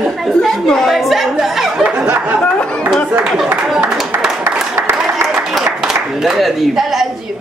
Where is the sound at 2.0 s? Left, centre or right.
Right.